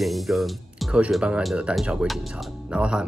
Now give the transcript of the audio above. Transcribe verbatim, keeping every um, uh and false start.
演一个科学办案的胆小鬼警察，然后他。